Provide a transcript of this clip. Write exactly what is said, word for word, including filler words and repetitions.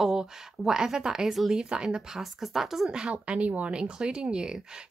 or whatever that is, leave that in the past, 'cause that doesn't help anyone, including you.